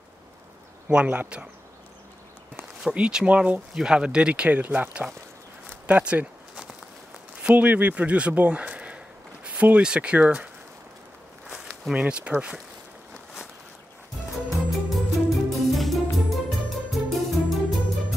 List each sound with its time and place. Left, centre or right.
1.0 s speech: right
2.8 s speech: centre
5.9 s a sound: right
7.4 s speech: right
11.9 s speech: centre
14.5 s music: centre